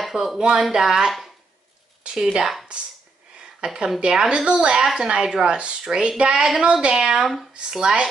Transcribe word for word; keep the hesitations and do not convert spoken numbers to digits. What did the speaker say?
I put one dot, two dots. I come down to the left and I draw a straight diagonal down, slightly.